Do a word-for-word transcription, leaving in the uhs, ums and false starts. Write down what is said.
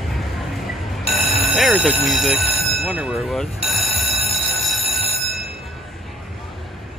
There's the music. I wonder where it was.